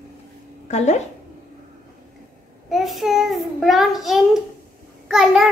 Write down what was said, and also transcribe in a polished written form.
Color? This is brown in color.